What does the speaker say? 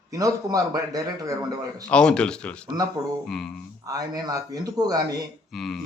Vinod Kumar director గారు ఉండేవాళ్ళు కదా సార్. అవును, తెలుసు తెలుసు. ఉన్నప్పుడు ఆయనే నాకు ఎందుకో కానీ.